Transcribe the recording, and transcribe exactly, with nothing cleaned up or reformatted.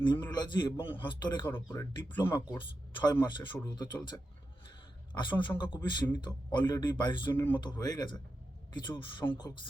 Numerology এবং হস্তরেখার ওপরে diploma course ছয় মাসে শুরু হতে চলছে। আসন সংখ্যা খুবই সীমিত, অলরেডি বাইশ জনের মতো হয়ে গেছে। কিছু সংখ্যক।